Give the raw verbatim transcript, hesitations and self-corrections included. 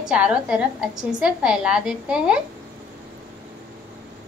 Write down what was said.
चारों तरफ अच्छे से फैला देते हैं।